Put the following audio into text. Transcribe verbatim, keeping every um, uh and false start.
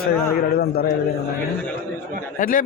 దగ్గర అడుగుదాం ధర ఏ విధంగా ఉన్నాయి. ఎట్లా?